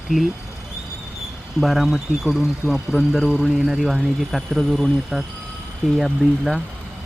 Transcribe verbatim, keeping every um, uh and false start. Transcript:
बारामतीकडून किंवा पुरंदरवरून येणारी वाहने जे कात्रजवरून येतात ते या ब्रिजला.